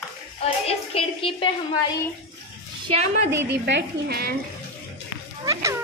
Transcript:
और इस खिड़की पे हमारी श्यामा दीदी बैठी हैं।